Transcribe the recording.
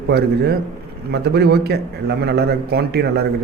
இருக்குது. மற்றபடி ஓகே, எல்லாமே நல்லா இருக்குது, குவான்டிட்டி நல்லா இருக்குது.